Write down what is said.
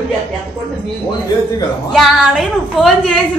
యాడై నువ్వు ఫోన్ చేసి.